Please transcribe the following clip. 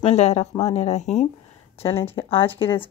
बिस्मिल्लाहिर्रहमानिर्रहीम। चलें जी, आज की रेसिपी।